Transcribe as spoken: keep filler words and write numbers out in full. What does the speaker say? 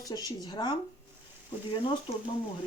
шість грам по дев'яносто одну гривню.